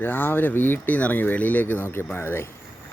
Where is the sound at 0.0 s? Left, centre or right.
Left.